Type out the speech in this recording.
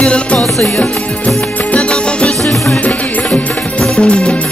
القصير أنا ما في.